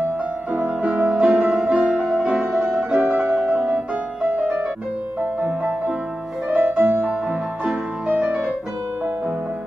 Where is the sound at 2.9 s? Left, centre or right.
Right.